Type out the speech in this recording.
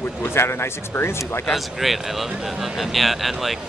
Was that a nice experience? You like that? That was great. I loved it. Yeah, and like